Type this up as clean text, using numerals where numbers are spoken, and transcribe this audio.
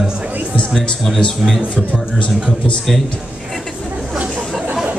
This next one is meant for partners in couple skate.